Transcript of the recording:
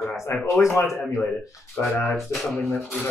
I've always wanted to emulate it, but it's just something that we've